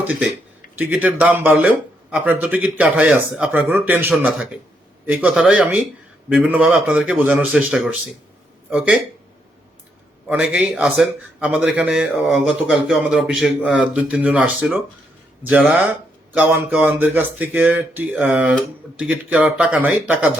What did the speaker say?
পরবর্তীতে টিকিটের দাম বাড়লেও আপনার তো টিকিট কাটাই আছে, আপনার কোনো টেনশন না থাকে। এই কথাটাই আমি বিভিন্নভাবে আপনাদেরকে বোঝানোর চেষ্টা করছি। ওকে, অনেকেই আছেন আমাদের এখানে, গতকালকেও আমাদের অফিসে 2-3 জন আসছিল, যারা কাওয়ানদের কাছ থেকে টিকিট কেনার টাকা নাই, টাকা।